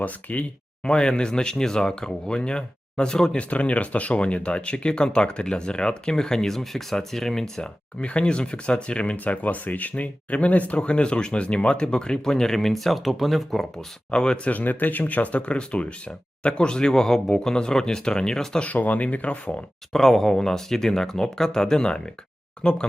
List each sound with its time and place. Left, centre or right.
0.0 s speech: left
0.9 s speech: centre
3.3 s speech: left; by 13.7 s centre
14.1 s speech: centre
14.5 s speech: left; by 18.6 s centre
18.6 s speech: left
19.9 s speech: centre